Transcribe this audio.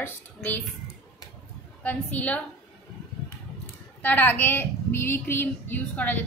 First base concealer, তার আগে বিবি cream use করা যেতে।